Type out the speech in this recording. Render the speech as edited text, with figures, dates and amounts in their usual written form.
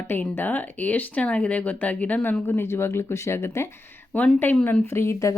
ಇಂದ ಎಷ್ಟು ಚೆನ್ನಾಗಿದೆ ಗೊತ್ತಾ ಗಿಡ? ನನಗೂ ನಿಜವಾಗ್ಲೂ ಖುಷಿಯಾಗುತ್ತೆ. ಒನ್ ಟೈಮ್ ನಾನು ಫ್ರೀ ಇದ್ದಾಗ.